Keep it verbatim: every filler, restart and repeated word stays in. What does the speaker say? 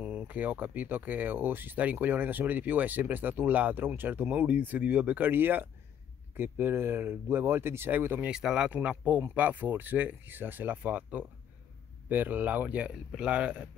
Che ho capito che o si sta rincoglionendo sempre di più, è sempre stato un ladro, un certo Maurizio di Via Beccaria, che per due volte di seguito mi ha installato una pompa, forse, chissà se l'ha fatto, per la, per la,